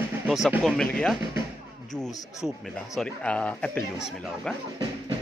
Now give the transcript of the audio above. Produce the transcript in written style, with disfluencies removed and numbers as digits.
तो सबको मिल गया जूस, सूप मिला, sorry Apple juice मिला होगा।